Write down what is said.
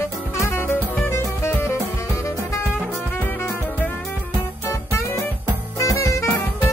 (no speech)